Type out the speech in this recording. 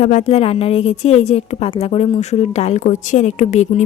পাতলা রান্না রেখেছি। এই যে একটু পাতলা করে মুসুরির ডাল করছি আর একটু বেগুনি।